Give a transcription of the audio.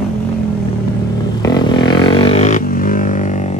(no speech)